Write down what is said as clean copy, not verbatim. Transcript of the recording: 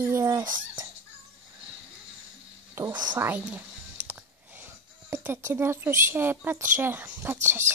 Jest tu fajnie. Pytacie, na co się patrzę? Patrzę się.